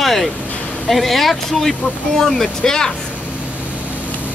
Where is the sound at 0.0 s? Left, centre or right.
Centre.